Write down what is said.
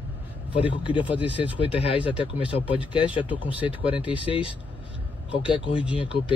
Falei que eu queria fazer R$ 150 até começar o podcast, já tô com 146. Qualquer corridinha que eu pegar.